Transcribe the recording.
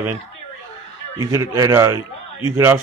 You could also.